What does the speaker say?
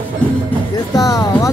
Aquí está.